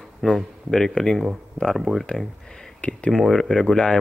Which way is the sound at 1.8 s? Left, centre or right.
Centre.